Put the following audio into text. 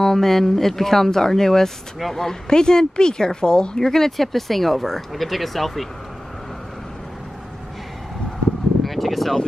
And it becomes our newest. No, Mom. Peyton, be careful. You're going to tip this thing over. I'm going to take a selfie. I'm going to take a selfie.